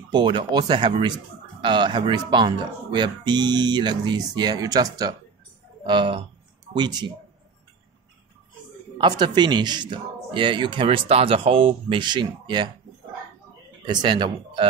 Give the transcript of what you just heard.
Board also have respond will be like this. Yeah, you just waiting. After finished, yeah, you can restart the whole machine. Yeah, percent.